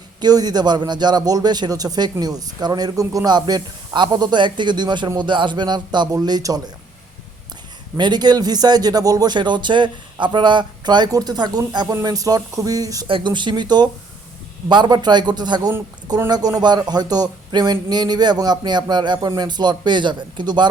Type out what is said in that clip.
কেউই দিতে পারবে না। যারা বলবে সেটা হচ্ছে ফেক নিউজ, কারণ এরকম কোনো আপডেট আপাতত 1 থেকে 2 মাসের মধ্যে আসবে না তা বললেই চলে। মেডিকেল ভিসায় যেটা বলবো সেটা হচ্ছে আপনারা ট্রাই করতে থাকুন, অ্যাপয়েন্টমেন্ট স্লট খুবই একদম সীমিত, বারবার ট্রাই করতে থাকুন, কোনো না কোনোবার হয়তো পেমেন্ট নিয়ে নিবে এবং আপনি আপনার অ্যাপয়েন্টমেন্ট স্লট পেয়ে যাবেন। কিন্তু।